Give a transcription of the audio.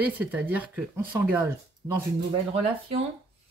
C'est-à-dire qu'on s'engage dans une nouvelle relation.